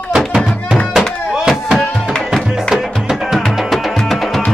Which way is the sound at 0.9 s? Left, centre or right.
Centre.